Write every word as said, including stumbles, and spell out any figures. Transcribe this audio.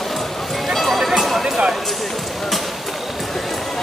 안 된다.